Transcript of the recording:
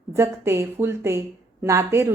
जगते, फुलते, नाते.